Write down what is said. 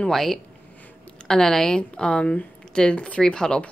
White, and then I did 3 petal